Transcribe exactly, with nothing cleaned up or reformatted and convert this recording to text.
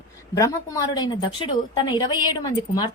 బ్రహ్మకుమారుడైన దక్షుడు తన ఇరవై ఏడు మంది కుమార్తె.